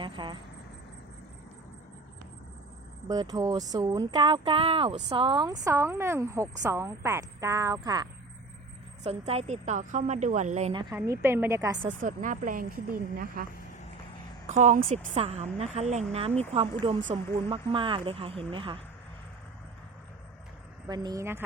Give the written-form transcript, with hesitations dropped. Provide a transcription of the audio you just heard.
นะคะ เบอร์โทร 0992216289 ค่ะ สนใจติดต่อเข้ามาด่วนเลยนะคะ นี่เป็นบรรยากาศสดๆ หน้าแปลงที่ดินนะคะ คลอง 13 นะคะ แหล่งน้ำมีความอุดมสมบูรณ์มาก ๆ เลยค่ะ เห็นไหมคะ วันนี้นะคะ